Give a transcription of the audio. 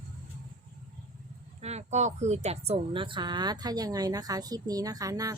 ก็คือจัดส่งนะคะ ถ้ายังไงนะคะ คลิปนี้นะคะหน้า